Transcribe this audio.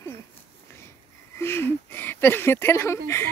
Pero mételo.